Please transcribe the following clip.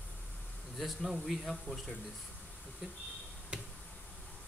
Just now we have posted this. Okay.